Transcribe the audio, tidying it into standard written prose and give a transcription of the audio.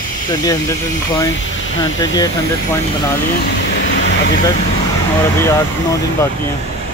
2800 point बना लिए हैं अभी तक, और अभी 8-9 दिन बाकी हैं।